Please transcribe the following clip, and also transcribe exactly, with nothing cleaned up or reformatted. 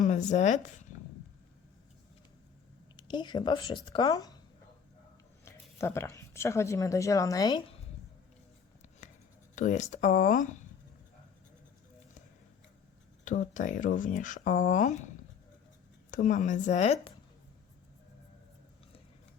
Mamy Z. I chyba wszystko. Dobra, przechodzimy do zielonej. Tu jest O. Tutaj również O. Tu mamy Z.